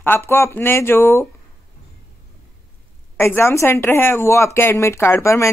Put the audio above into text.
आपको अपने जो एग्जाम सेंटर है वो आपके एडमिट कार्ड पर।